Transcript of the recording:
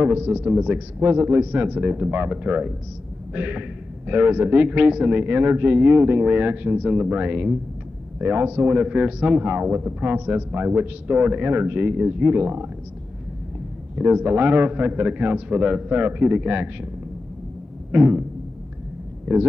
Nervous system is exquisitely sensitive to barbiturates. There is a decrease in the energy-yielding reactions in the brain. They also interfere somehow with the process by which stored energy is utilized. It is the latter effect that accounts for their therapeutic action. It is